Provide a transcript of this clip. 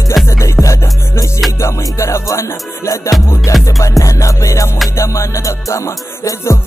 Casa deitada, nós chegamos em caravana. Lá da puta se banana, pera muita mana da cama. Resolvi.